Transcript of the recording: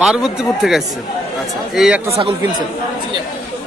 পার্বতীপুর থেকে আসছেন। আচ্ছা, এই একটা ছাগল কিনছেন?